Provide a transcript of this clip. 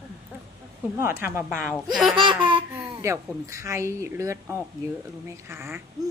คุณหมอทำเบาๆค่ะ เดี๋ยวคนไข้เลือดออกเยอะรู้ไหมคะ